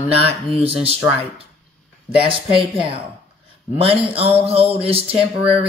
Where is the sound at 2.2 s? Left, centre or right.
Right.